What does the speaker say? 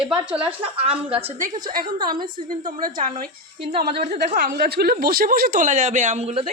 এবার চলে আসলাম আম গাছে। দেখেছো, এখন তো আমের সিজন, তোমরা জানোই, কিন্তু আমাদের বাড়িতে দেখো আম গাছগুলো বসে বসে তোলা যাবে আমগুলো।